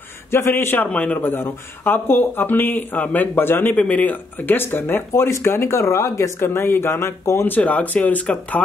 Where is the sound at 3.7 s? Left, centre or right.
Centre; by 7.5 s left.